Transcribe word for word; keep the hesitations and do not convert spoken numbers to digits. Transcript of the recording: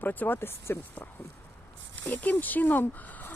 Працювати з цим страхом. Яким чином?